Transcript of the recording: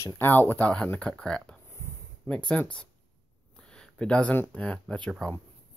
Out without having to cut crap. Makes sense? If it doesn't, that's your problem.